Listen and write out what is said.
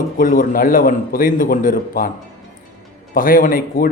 ஒரு நல்லவன் புதைந்து கொண்டிருப்பான். பகைவனை கூட.